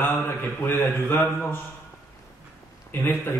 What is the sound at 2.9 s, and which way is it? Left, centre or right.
Speech, left.